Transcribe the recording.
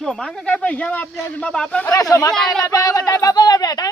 સોમા કાકા પૈસા વાપર્યા છે, મારા બાપા. અરે સોમા કાકા બાપા, તારા બાપા વાપર્યા.